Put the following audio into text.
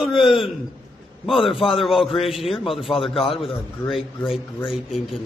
Children! Mother, Father of all creation here, Mother, Father, God, with our great, great, great Incan.